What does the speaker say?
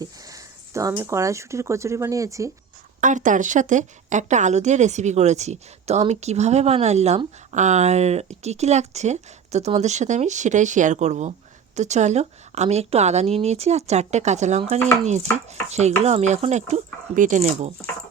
তো আমি কড়াইশুঁটির কচুরি বানিয়েছি আর তার সাথে একটা আলু দিয়ে রেসিপি করেছি। তো আমি কিভাবে বানালাম আর কি কি লাগছে তো তোমাদের সাথে আমি সেটাই শেয়ার করব। তো চলো, আমি একটু আদা নিয়ে নিয়েছি আর 4টে কাঁচা লঙ্কা নিয়ে নিয়েছি, সেইগুলো আমি এখন একটু বেটে নেব।